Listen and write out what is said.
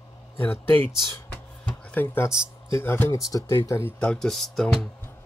And a date. I think it's the date that he dug this stone.